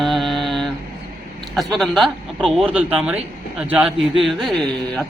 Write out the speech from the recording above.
அஸ்வகந்தா, அப்புறம் ஓர்தல் தாமரை, ஜாதி இது.